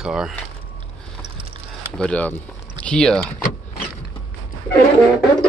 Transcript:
Car. But he